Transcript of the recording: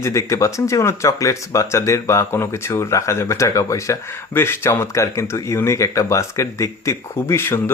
যে দেখতে পাচ্ছেন যে কোনো চকলেটস বাচ্চাদের বা কোনো কিছু রাখা যাবে, টাকা পয়সা। বেশ চমৎকার কিন্তু ইউনিক একটা বাস্কেট, দেখতে খুবই সুন্দর।